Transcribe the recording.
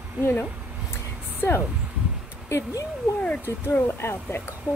You know? So, if you were to throw out that